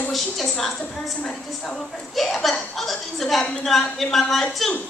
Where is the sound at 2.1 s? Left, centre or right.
Centre.